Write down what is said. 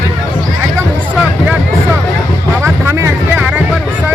একদম উৎসব, বিরাট উৎসব। বাবার ধামে আজকে আর একবার উৎসব।